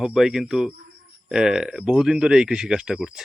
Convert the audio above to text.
মাহবুব ভাই কিন্তু বহুদিন ধরে এই কৃষিকাজটা করছে।